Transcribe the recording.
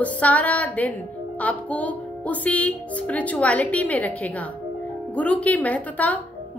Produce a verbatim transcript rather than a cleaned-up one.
सारा दिन आपको उसी स्पिरिचुअलिटी में रखेगा। गुरु की महत्वता।